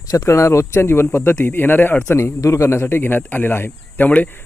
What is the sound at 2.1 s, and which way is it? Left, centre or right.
Speech, left.